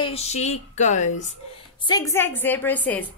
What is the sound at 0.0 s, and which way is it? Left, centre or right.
Speech, centre.